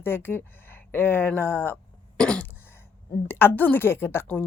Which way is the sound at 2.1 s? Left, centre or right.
Centre.